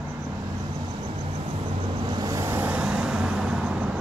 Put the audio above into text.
(no speech)